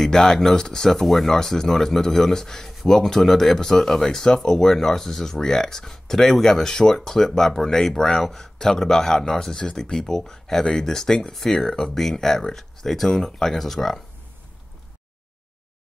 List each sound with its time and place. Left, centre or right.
0.0 s speech: centre